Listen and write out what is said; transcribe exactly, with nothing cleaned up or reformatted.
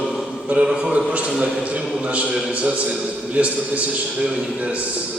Перераховує кошти на підтримку нашої організації. Біля ста тисяч гривень йде з.